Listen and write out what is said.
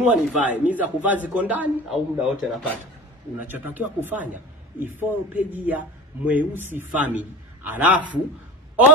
Nivae, mimi za kuvaa ziko ndani au muda wote napata. Unachotakiwa kufanya ifollow page ya Mweusi Family, alafu.